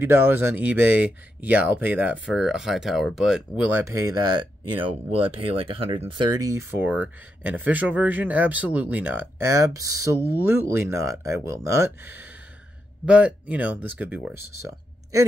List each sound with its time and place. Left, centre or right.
0.0 s speech: centre